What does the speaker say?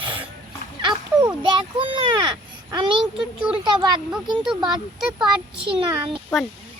আপু দেখো না, আমি একটু চুলটা বাঁধবো কিন্তু বাঁধতে পারছি না আমি। ওয়ান।